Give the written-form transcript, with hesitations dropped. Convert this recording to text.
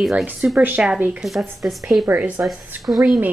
Like super shabby, because that's, this paper is like screaming.